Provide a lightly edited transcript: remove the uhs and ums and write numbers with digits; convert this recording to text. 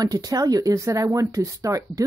Want to tell you is that I want to start